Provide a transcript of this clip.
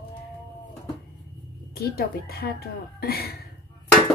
Ký trâu bị tha cho.